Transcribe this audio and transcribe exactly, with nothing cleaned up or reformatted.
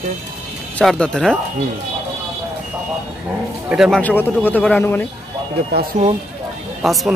চার দাঁতের। হ্যাঁ, এটার মাংস কতটুকু হতে পারে আনুমানিক? এটা পাঁচ মণ। পাঁচ মণ।